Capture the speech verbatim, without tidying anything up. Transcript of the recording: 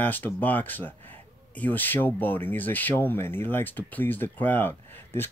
Master boxer. He was showboating. He's a showman. He likes to please the crowd. This